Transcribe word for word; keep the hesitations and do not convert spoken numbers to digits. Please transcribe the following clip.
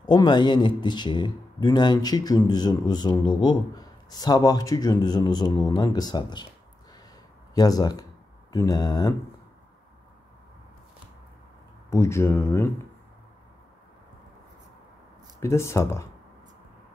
O müəyyən etdi ki, dünənki gündüzün uzunluğu sabahkı gündüzün uzunluğundan qısadır. Yazaq. Dünən, bugün, bir də sabah.